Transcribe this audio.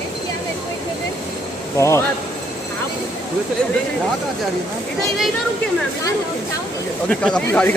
बहुत। वहाँ कहाँ जा रही है मैम? इधर इधर इधर रुकिए मैम, इधर रुकिए। अपनी गाड़ी।